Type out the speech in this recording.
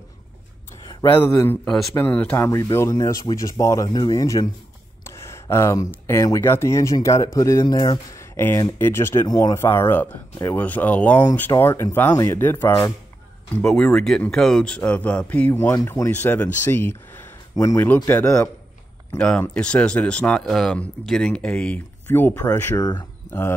Rather than spending the time rebuilding this, we just bought a new engine. And we got the engine, got it, put it in there, and it just didn't want to fire up. It was a long start, and finally it did fire, but we were getting codes of P127C. When we looked that up, it says that it's not getting a fuel pressure.